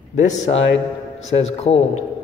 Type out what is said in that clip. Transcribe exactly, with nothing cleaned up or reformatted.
This side says cold.